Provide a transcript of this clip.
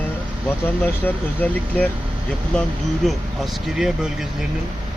Vatandaşlar özellikle yapılan duyuru askeriye bölgelerinin